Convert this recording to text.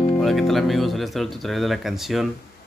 Hola, ¿qué tal amigos? Hoy les traigo el tutorial de la canción.